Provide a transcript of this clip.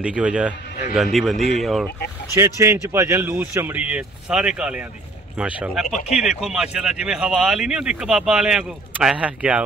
की वजह गंदी बंदी हुई है और 6-6 इंच भाईजान लूज चमड़ी है सारे कालियां दी। माशाअल्लाह। पक्की देखो माशाअल्लाह, जिवें हवा वाली नहीं होंदी कबाबां वालियां को। क्या।